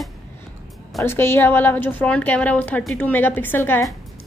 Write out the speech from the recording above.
और इसका यह वाला जो फ्रंट कैमरा है वो 32 मेगापिक्सल का है।